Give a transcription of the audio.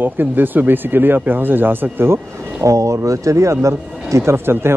Walk in this way basically आप यहाँ से जा सकते हो। और चलिए अंदर की तरफ चलते हैं।